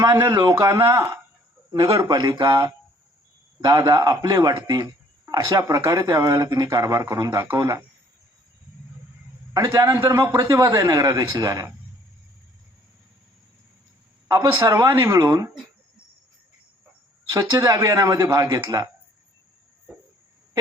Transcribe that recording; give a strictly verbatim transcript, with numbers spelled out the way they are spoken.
सामान्य लोकांना नगरपालिका दादा आपले वाटतील अशा प्रकारे त्यावेळेला त्यांनी कारभार करून दाखवला. आणि त्यानंतर मग प्रतिभाताई नगराध्यक्ष झाल्या. आपण सर्वांनी मिळून स्वच्छता अभियानामध्ये भाग घेतला.